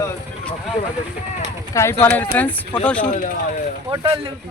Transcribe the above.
ఇంకా అయిపోలేదు friends photoshoot.